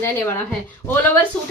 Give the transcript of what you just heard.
रहने वाला है। All over suit.